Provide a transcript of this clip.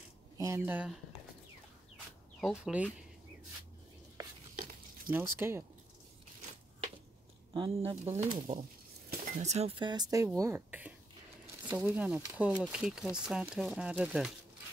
And hopefully no scale. Unbelievable. That's how fast they work. So we're going to pull a Kiko Sato out of the